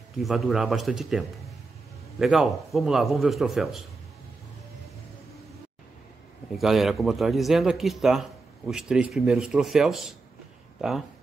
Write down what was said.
Que vai durar bastante tempo. Legal? Vamos lá, vamos ver os troféus. E galera, como eu estava dizendo, aqui está os três primeiros troféus, tá?